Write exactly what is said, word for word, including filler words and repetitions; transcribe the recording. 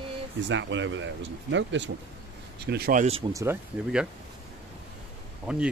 Is that one over there, isn't it? Nope, this one. Just going to try this one today. Here we go. On you.